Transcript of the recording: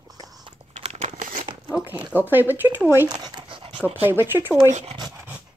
Okay, go play with your toy. Go play with your toy.